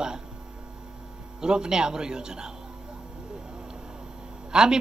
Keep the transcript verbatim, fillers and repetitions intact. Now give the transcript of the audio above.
रोप्ने हाम्रो योजना हो। हामी।